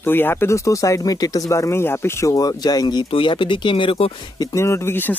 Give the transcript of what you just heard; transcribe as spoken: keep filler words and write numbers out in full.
तो यहाँ पे दोस्तों साइड में स्टेटस बार में यहाँ पे शो हो जाएंगी। तो यहाँ पे देखिए मेरे को इतने नोटिफिकेशन।